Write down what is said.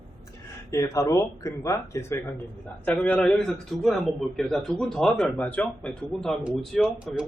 예, 바로 근과 계수의 관계입니다. 자, 그러면 여기서 두 근 한번 볼게요. 자, 두 근 더하면 얼마죠? 네, 두 근 더하면 5지요? 그럼 요거